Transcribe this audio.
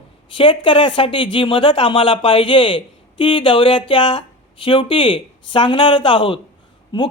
शेतकऱ्यासाठी जी मदत आम्हाला पाहिजे ती दौऱ्याच्या शेवटी सांगणारच आहोत.